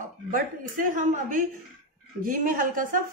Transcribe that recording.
But इसे हम अभी घी में हल्का सा।